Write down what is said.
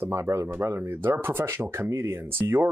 My Brother, My Brother and Me, they're professional comedians. Your